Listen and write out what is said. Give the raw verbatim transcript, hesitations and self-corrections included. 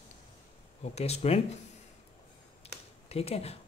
Okay student, ठीक है।